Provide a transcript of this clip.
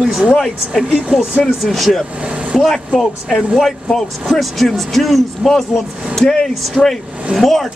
Rights and equal citizenship. Black folks and white folks, Christians, Jews, Muslims, gay, straight, march.